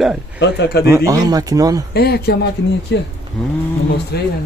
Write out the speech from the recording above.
Ó, tá a cadeirinha. Ó, a maquinona. É, aqui a maquininha aqui, ó. Não mostrei, né?